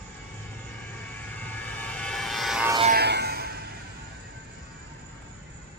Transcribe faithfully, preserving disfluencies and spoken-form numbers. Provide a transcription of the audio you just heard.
(no speech)